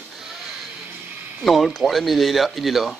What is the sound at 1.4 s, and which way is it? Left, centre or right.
Speech, centre.